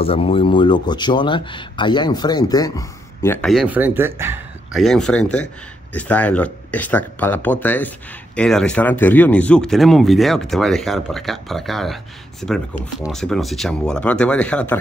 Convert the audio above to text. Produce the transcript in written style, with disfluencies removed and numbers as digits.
Muy, muy locochona. Allá enfrente, allá enfrente, allá enfrente está esta palapota es el restaurante Río Nizuc. Tenemos un video que te voy a dejar por acá, siempre me confundo, siempre nos echamos bola, pero te voy a dejar la